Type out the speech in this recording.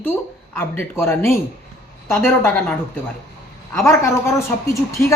Update করা নেই, তাদেরও টাকা না ঢুকতে পারে। আবার কারো কারো সব কিছু ঠিক।